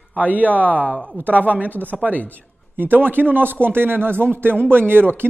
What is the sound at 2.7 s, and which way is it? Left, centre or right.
Speech, right.